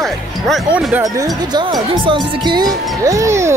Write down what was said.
Right on the dot, dude. Good job. Give something to the kid. Yeah.